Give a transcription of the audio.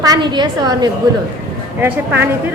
পানি দিয়েছে অনেকগুলো, এরা সে পানিতে।